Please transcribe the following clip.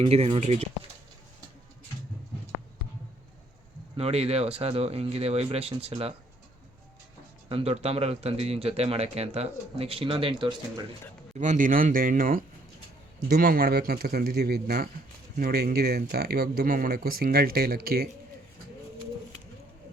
ಹೆಂಗಿದೆ ನೋಡ್ರಿ. ನೋಡಿ, ಇದೆ ಹೊಸದು, ಹೆಂಗಿದೆ ವೈಬ್ರೇಷನ್ಸ್ ಎಲ್ಲ. ನಮ್ಮ ದೊಡ್ಡ ತಾಮ್ರಲ್ಲಿ ತಂದಿದ್ದೀನಿ ಜೊತೆ ಮಾಡೋಕ್ಕೆ ಅಂತ. ನೆಕ್ಸ್ಟ್ ಇನ್ನೊಂದು ಹೆಣ್ಣು ತೋರಿಸ್ತೀನಿ ಬರ್ರಿ. ಇದೊಂದು ಇನ್ನೊಂದು ಹೆಣ್ಣು ಧೂಮಾಗ ಮಾಡಬೇಕು ಅಂತ ತಂದಿದ್ದೀವಿ ಇದನ್ನ. ನೋಡಿ ಹೆಂಗಿದೆ ಅಂತ. ಇವಾಗ ಧೂಮಾಗ ಮಾಡೋಕ್ಕೂ ಸಿಂಗಲ್ ಟೈಲ್ ಅಕ್ಕಿ.